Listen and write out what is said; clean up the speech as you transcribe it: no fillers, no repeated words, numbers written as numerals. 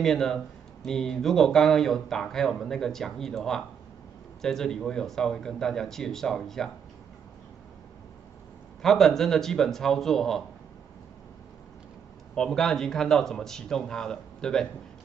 面呢，你如果刚刚有打开我们那个讲义的话，在这里我有稍微跟大家介绍一下它本身的基本操作哈。我们刚刚已经看到怎么启动它了，对不对？